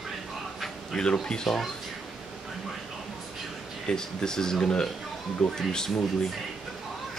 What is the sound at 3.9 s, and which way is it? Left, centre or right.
Speech, centre.